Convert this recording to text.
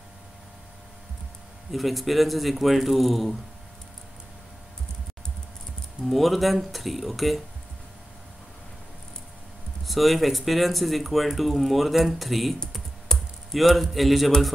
If experience is equal to more than 3, okay, so if experience is equal to more than 3, you are eligible for.